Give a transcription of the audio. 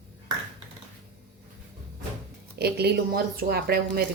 એક લીલું મરચું આપણે ઉમેરી.